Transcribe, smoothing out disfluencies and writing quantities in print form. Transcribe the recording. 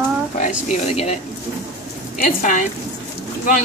But I should be able to get it. It's fine. As long